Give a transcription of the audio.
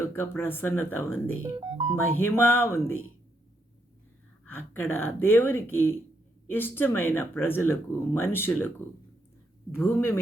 యొక్క ప్రసన్నత ఉంది, మహిమ ఉంది. అక్కడ దేవునికి ఇష్టమైన ప్రజలకు, మనుషులకు భూమి.